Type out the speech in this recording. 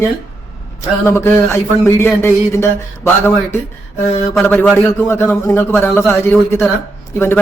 നമുക്ക് ഐഫൺ മീഡിയ ഈ ഇതിന്റെ ഭാഗമായിട്ട് പല പരിപാടികൾക്കും ഒക്കെ നിങ്ങൾക്ക് വരാനുള്ള സാഹചര്യം ഒരുക്കി തരാം. ഇവന്റ്.